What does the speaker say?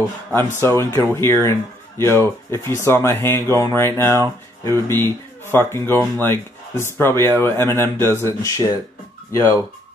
I'm so incoherent. Yo, if you saw my hand going right now, it would be fucking going like, this is probably how Eminem does it and shit. Yo.